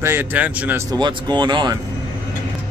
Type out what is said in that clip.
Pay attention as to what's going on.